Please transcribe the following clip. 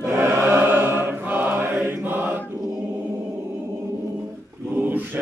Bergheimat, du.